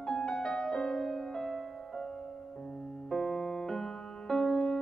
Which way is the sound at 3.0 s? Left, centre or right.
Centre.